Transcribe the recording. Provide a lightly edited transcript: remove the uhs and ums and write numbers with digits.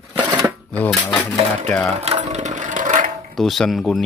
Oh, malah ini ada tusen kuning.